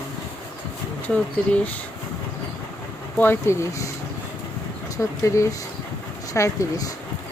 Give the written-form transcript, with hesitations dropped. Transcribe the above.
34, 35, 36, 37।